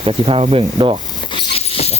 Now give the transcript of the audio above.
ก็สิพามาเบิ่งดอก เดี๋ยว